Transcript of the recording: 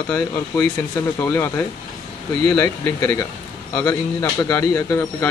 आता है और कोई सेंसर में प्रॉब्लम आता है तो ये लाइट ब्लिंक करेगा। अगर इंजन आपका गाड़ी